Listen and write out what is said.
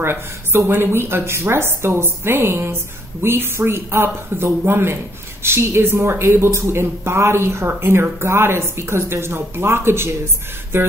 So when we address those things, we free up the woman. She is more able to embody her inner goddess because there's no blockages.